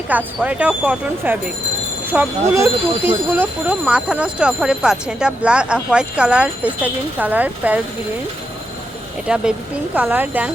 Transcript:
কাজ করে, এটাও কটন ফ্যাব্রিক। সবগুলো টু পিসগুলো পুরো মাথা নষ্ট অফারে পাচ্ছেন। এটা black, white colour, পেস্তা green colour, parrot green, এটা baby pink colour, দেন।